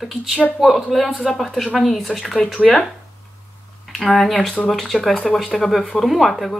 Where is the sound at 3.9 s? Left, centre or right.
Centre.